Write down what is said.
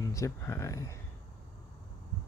ชิบหาย